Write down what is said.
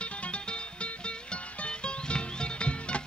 (no speech)